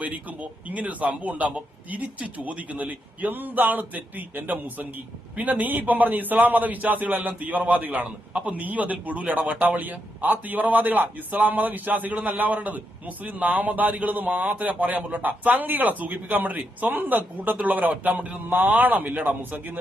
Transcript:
ഭരിക്കുമ്പോ ഇങ്ങനെ ഒരു സംഭവം ഉണ്ടാകുമ്പോ തിരിച്ചു ചോദിക്കുന്നതിൽ എന്താണ് തെറ്റ് എന്റെ മുസങ്കി? പിന്നെ നീ ഇപ്പം പറഞ്ഞ ഇസ്ലാം മത വിശ്വാസികളെല്ലാം തീവ്രവാദികളാണെന്ന്, അപ്പൊ നീ അതിൽ പെടൂലടാ വേട്ടാവളിയ. ആ തീവ്രവാദികളാ ഇസ്ലാം മത വിശ്വാസികൾ എന്നല്ല പറയേണ്ടത്, മുസ്ലിം നാമധാരികൾ എന്ന് മാത്രമേ പറയാൻ പറ്റുള്ളൂ. സംഘികളെ സുഖിപ്പിക്കാൻ വേണ്ടി സ്വന്തം കൂട്ടത്തിലുള്ളവരെ ഒറ്റാൻ വേണ്ടി നാണമില്ലടാ മുസങ്കി.